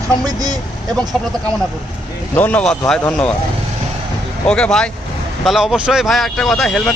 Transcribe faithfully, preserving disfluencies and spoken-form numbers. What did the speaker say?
সমৃদ্ধি এবং সফলতা কামনা করি। ধন্যবাদ ভাই, ধন্যবাদ। ওকে ভাই, তাহলে অবশ্যই ভাই একটা কথা, হেলমেট।